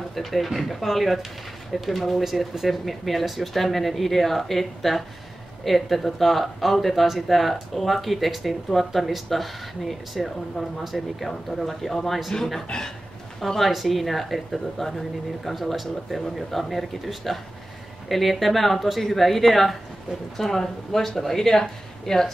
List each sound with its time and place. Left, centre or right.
0.1 s speech: centre
13.7 s speech: centre